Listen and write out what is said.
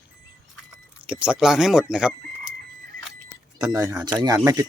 เก็บซักล้างให้หมดนะครับ ท่านใดหาใช้งานไม่ผิด